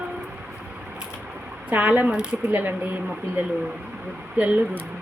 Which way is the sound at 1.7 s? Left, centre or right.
Right.